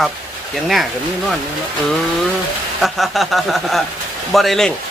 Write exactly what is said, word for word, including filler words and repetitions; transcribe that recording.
เถียงหน้าก็มีนอนอยู่เนาะ อืม บ่ได้เร่ง